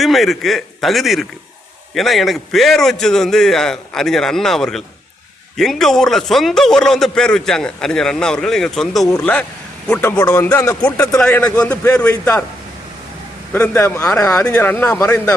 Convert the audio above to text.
உரிமை இருக்குது, தகுதி இருக்குது. ஏன்னா எனக்கு பேர் வச்சது வந்து அறிஞர் அண்ணா அவர்கள். எங்கள் ஊரில், சொந்த ஊரில் வந்து பேர் வச்சாங்க அறிஞர் அண்ணா அவர்கள். எங்கள் சொந்த ஊரில் கூட்டம் போட வந்து அந்த கூட்டத்தில் எனக்கு வந்து பேர் வைத்தார். பிறந்த அறிஞர் அண்ணா மறைந்த.